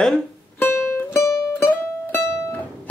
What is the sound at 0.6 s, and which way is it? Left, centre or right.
Music, left.